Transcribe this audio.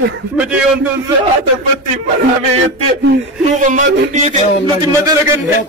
Mucayyoon tun sa'a torbatti manaamee jettee nuuf ammaa tun dhiite nuti madala ganne.